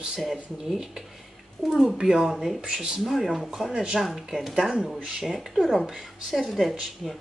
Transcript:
Sernik ulubiony przez moją koleżankę Danusię, którą serdecznie